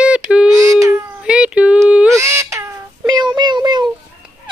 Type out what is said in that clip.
Meow, meow, meow.